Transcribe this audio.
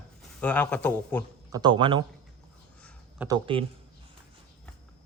เออ เอากระโตกพุ้น กระโตกมาหนู กระโตกตีน